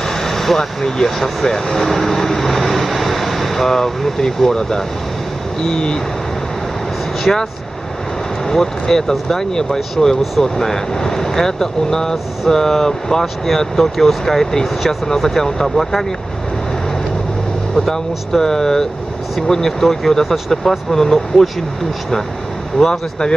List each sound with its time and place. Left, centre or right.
0.2 s speech: centre
7.3 s speech: centre
8.5 s speech: centre
17.7 s speech: centre
22.8 s speech: centre